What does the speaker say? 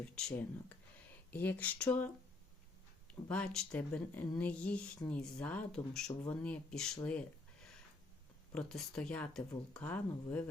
Вчинок. І якщо, бачите, не їхній задум, щоб вони пішли протистояти вулкану, вивести.